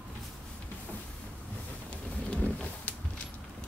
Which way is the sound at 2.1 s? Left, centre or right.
Left.